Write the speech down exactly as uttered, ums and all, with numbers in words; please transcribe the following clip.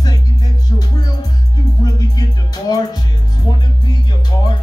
Saying that you're real, you really get the margins. Wanna be a margin.